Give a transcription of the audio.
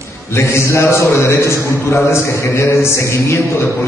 Legislar sobre derechos culturales que generen seguimiento de políticas.